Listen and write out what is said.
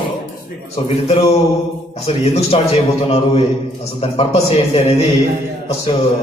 So వీళ్ళిద్దరూ అసలు ఎందుకు స్టార్ట్ చేయబోతున్నారు, అసలు దాని పర్పస్ ఏంటి అనేది ఫస్ట్.